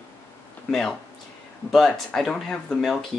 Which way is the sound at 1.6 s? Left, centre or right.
Centre.